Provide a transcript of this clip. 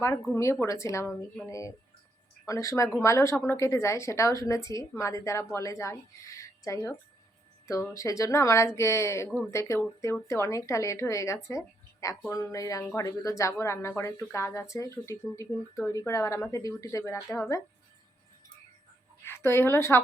আবার ঘুমিয়ে পড়েছিলাম আমি, মানে অনেক সময় ঘুমালেও স্বপ্ন কেটে যায়, সেটাও শুনেছি মা দিদারা বলে, যাই হোক। তো সেই জন্য আমার আজকে ঘুম থেকে উঠতে উঠতে অনেকটা লেট হয়ে গেছে। এখন এই ঘরের ভিতর যাবো, রান্নাঘরে একটু কাজ আছে, একটু টিফিন টিফিন তৈরি করে আবার আমাকে ডিউটিতে বেরাতে হবে। তো এই হলো সব।